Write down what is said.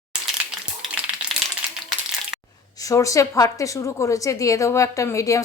সর্ষে ফাটতে শুরু করেছে, দিয়ে দেবো একটা মিডিয়াম।